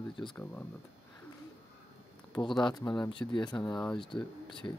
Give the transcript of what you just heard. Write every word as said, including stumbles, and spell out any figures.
Göz qabağındadır. Buğda atmaram ki, deyəsən ağacdır, bir şeydir.